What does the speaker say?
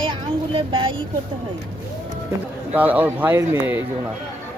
আঙ্গুলে করতে হয়। কিন্তু তার ওর ভাইয়ের মেয়ে এই যে ওনার।